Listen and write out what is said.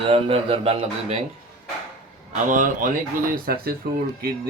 Manager, Bangladesh bank. আমার অনেকগুলি successful kidney.